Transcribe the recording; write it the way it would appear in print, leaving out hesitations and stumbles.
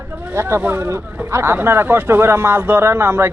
একটা পরে। আপনারা কষ্ট করে মাছ ধরেন, আমরা।